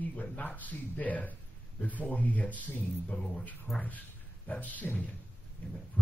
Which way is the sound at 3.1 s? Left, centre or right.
Left.